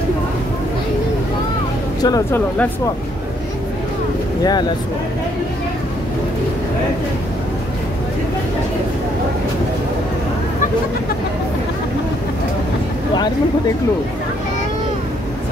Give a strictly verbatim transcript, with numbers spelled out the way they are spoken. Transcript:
चलो चलो, let's walk. Yeah, let's walk. तो आर्यमन को देख लो।